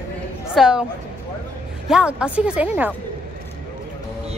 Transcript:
So yeah, I'll see you guys at In-N-Out.